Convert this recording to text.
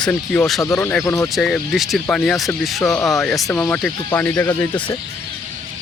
কি অসাধারণ। এখন হচ্ছে বৃষ্টির পানি আছে, বিশ্ব ইজতেমা মাঠে একটু পানি দেখা যাইতেছে।